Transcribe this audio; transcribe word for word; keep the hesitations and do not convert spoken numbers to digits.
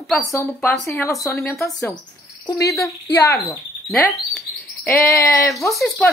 Preocupação do pássaro em relação à alimentação, comida e água, né? É, vocês podem